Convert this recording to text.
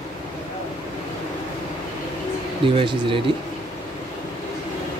Device is ready.